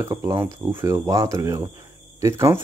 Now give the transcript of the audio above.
Welke plant hoeveel water wil. Dit kan.